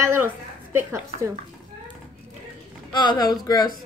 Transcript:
Got little spit cups too. Oh, that was gross.